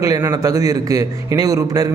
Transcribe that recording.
என்னென்ன தகுதி இருக்குது, இணை உறுப்பினர்.